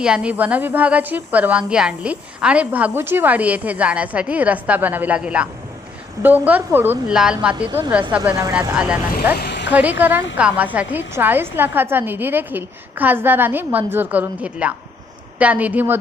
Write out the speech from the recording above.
यांनी वनविभागाची परवानगी आणली आणि भागुचीवाडी येथे जाण्यासाठी रस्ता बनविला गेला. डोंगर फोडून लाल मातीतून रस्ता बनवण्यात आल्यानंतर खडीकरण कामासाठी 40 लाखाचा निधी देखील खासदारांनी मंजूर करून घेतला. त्या निधीमधून.